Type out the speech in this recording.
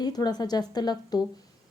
थोडासा जास्त लागतो.